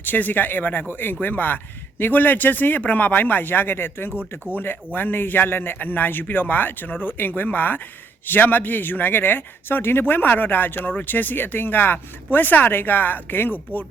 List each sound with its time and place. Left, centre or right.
0.0 s speech: left